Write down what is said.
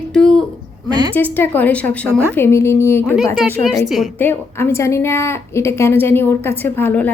একটু মানে চেষ্টা করে সব সময় ফ্যামিলি নিয়ে একটু বাজার সদাই করতে। আমি জানি না এটা কেন জানি ওর কাছে ভালো লাগে।